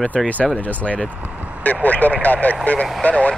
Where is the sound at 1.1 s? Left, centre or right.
Right.